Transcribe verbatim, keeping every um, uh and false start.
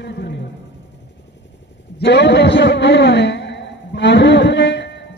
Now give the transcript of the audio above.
ଯେଉଁ ଦର୍ଶକ ଭାଇମାନେ ବାଉଣ୍ଡ୍ରି ଉପରେ।